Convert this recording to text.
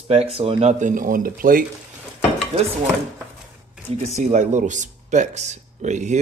Specks or nothing on the plate. This one, you can see like little specks right here.